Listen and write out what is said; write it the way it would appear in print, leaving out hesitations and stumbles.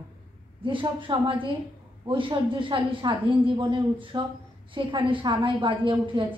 যেসব সমাজে ঐশ্বর্যশালী স্বাধীন জীবনের উৎসব, সেখানে সানাই বাজিয়া উঠিয়াছিল।